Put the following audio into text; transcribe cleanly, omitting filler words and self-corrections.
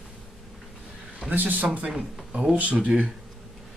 And this is something I also do.